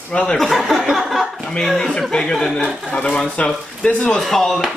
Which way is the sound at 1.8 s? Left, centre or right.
Centre.